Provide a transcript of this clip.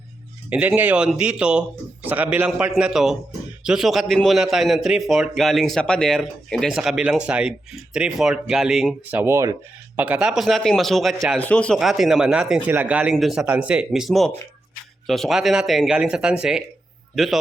And then ngayon, dito, sa kabilang part na to, susukat din muna tayo ng 3/4 galing sa pader, and then sa kabilang side, 3/4 galing sa wall. Pagkatapos nating masukat yan, susukatin naman natin sila galing dun sa tanse mismo. So, sukatin natin galing sa tanse, dito.